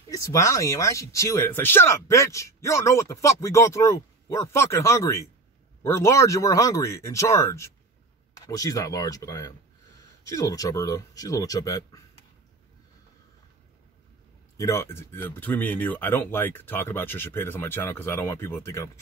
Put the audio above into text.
You're swallowing it. Why don't you chew it? It's like, shut up, bitch. You don't know what the fuck we go through. We're fucking hungry. We're large and we're hungry. In charge. Well, she's not large, but I am. She's a little chubber, though. She's a little chubette. You know, between me and you, I don't like talking about Trisha Paytas on my channel because I don't want people to think I'm